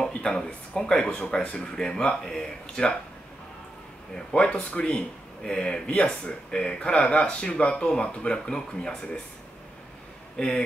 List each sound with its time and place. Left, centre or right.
0.1 s a sound: left
0.7 s speech: centre
4.1 s a man's voice: centre